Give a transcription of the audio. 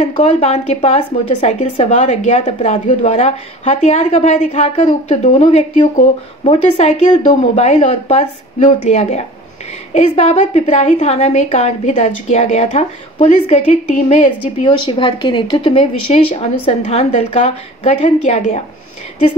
धनकौल बांध के पास मोटरसाइकिल सवार अज्ञात अपराधियों द्वारा हथियार का भय दिखाकर उक्त दोनों व्यक्तियों को मोटरसाइकिल, दो मोबाइल और पर्स लूट लिया गया। इस बाबत पिपराही थाना में कांड भी दर्ज किया गया था। पुलिस गठित टीम में एसडीपीओ शिवहर के नेतृत्व में विशेष अनुसंधान दल का गठन किया गया, जिसमें।